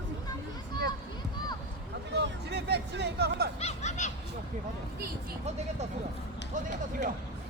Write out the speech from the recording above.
가지고 집에 백, 집에 이거 한 발. 오케이, 맞아. 더 되겠다, 소리야. 더 되겠다, 소리야.